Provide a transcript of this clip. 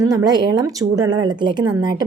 നമ്മൾ ഇളം ചൂടുള്ള വെള്ളത്തിലേക്ക് നന്നായിട്ട്